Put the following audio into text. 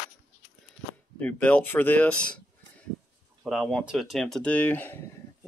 New belt for this. What I want to attempt to do